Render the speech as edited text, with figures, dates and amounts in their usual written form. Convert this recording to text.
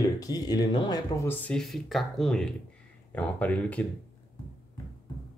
Aqui, ele não é para você ficar com ele. É um aparelho que